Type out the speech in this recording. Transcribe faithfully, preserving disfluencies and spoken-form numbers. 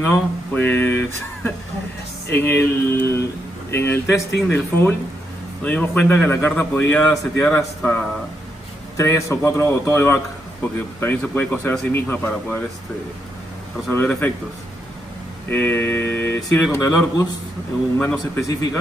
No, pues en el, en el testing del Foul nos dimos cuenta que la carta podía setear hasta tres o cuatro o todo el back, porque también se puede coser a sí misma para poder este, resolver efectos. Eh, sirve contra el Orcust en manos específicas.